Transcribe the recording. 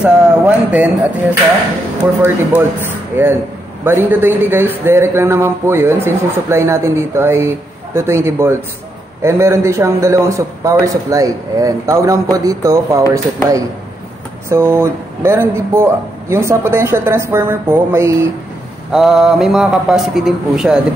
Sa 110 at isa sa 440 volts. Ayan. Bali 220 guys, direct lang naman po yun since yung supply natin dito ay 220 volts. And meron din siyang dalawang power supply. Ayan. Tawag naman po dito, power supply. So, meron din po, yung sa potential transformer po, may mga capacity din po siya.